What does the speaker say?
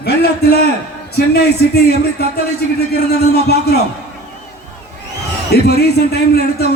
வெள்ளத்துல சென்னை சிட்டி எப்படி தத்தளிச்சுக்கிட்டு இருக்கிறத நம்ம பார்க்கிறோம். இப்ப ரீசெண்ட் டைம்ல எடுத்த.